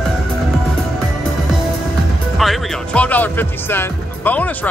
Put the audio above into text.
All right, here we go. $12.50 bonus round.